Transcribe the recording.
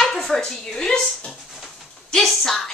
I prefer to use this side.